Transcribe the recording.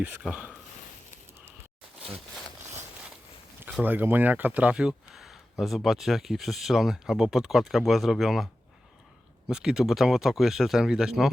Piwska. Kolega Moniaka trafił. Ale zobaczcie, jaki przestrzelony. Albo podkładka była zrobiona. Bez kitu, bo tam w otoku jeszcze ten widać, no.